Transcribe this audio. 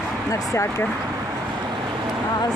На всяке. А.